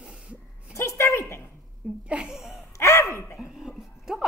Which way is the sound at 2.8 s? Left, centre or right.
Left.